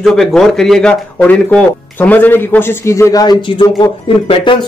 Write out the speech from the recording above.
चीजों पे गौर करिएगा और इनको समझने की कोशिश कीजिएगा, इन चीजों को, इन पैटर्न्स।